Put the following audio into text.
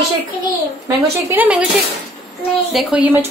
Shake, mango shake पीना, mango shake. देखो ये मैं।